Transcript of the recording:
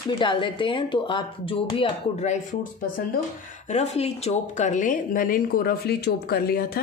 भी डाल देते हैं। तो आप जो भी आपको ड्राई फ्रूट्स पसंद हो रफली चॉप कर लें। मैंने इनको रफली चॉप कर लिया था।